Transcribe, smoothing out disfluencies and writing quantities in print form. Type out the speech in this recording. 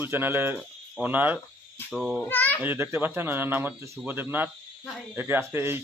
চ্যানেলের ওনার। তো এই যে দেখতে পাচ্ছেন, ওনার নাম হচ্ছে শুভ দেবনাথ। একে আজকে এই